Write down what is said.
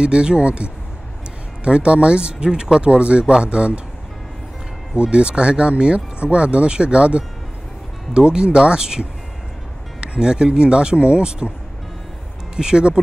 Desde ontem. Então ele está mais de 24 horas aí aguardando o descarregamento, aguardando a chegada do guindaste, né? Aquele guindaste monstro que chega por